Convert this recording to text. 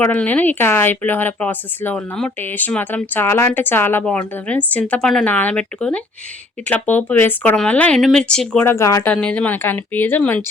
నేను ఇక ఈ పులిహోర ప్రాసెస్లో ఉన్నాము. టేస్ట్ మాత్రం చాలా అంటే చాలా బాగుంటుంది ఫ్రెండ్స్. చింతపండు నానబెట్టుకొని ఇట్లా పోపు వేసుకోవడం వల్ల ఎండుమిర్చికి కూడా ఘాటు అనేది మనకు అనిపించదు, మంచి.